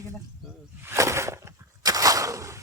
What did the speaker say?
गेला.